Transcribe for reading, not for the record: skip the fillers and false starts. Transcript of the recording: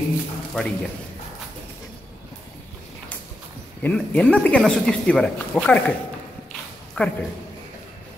வாடிங்க. என்னத்துக்கு என்ன சுற்றி சுற்றி வர? உட்காருக்கு உட்காருக்கு.